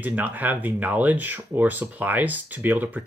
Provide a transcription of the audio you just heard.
Did not have the knowledge or supplies to be able to protect.